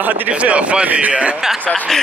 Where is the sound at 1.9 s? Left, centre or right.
Centre.